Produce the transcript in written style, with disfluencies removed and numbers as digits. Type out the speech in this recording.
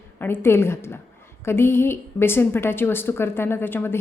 आणि तेल घातलं. कधीही बेसन पिठाची वस्तू करताना त्याच्यामध्ये.